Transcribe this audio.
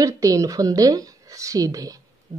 फिर 3 फंदे सीधे।